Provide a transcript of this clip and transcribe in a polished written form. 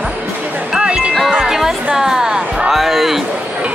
あ、行けました。はい。